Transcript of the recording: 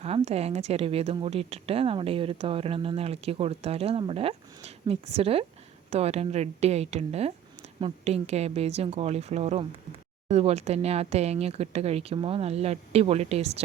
തേങ്ങ ചിരവിയതും കൂടി ഇട്ടിട്ട് നമ്മുടെ ഈ ഒരു തോരനൊന്ന് ഇളക്കി കൊടുത്താൽ നമ്മുടെ മിക്സ്ഡ് തോരൻ റെഡി ആയിട്ടുണ്ട്. മുട്ടയും കാബേജും കോളിഫ്ലവറും അതുപോലെ തന്നെ ആ തേങ്ങയൊക്കെ ഇട്ട് കഴിക്കുമ്പോൾ നല്ല അടിപൊളി ടേസ്റ്റ്.